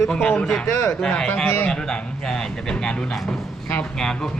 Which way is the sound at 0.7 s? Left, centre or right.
Left.